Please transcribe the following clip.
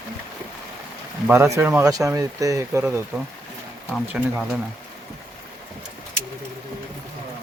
बराच वेळ मगाशी आम्ही इथे हे करत होतो, आमच्याने झालं नाही.